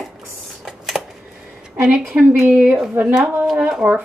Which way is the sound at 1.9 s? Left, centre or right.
Right.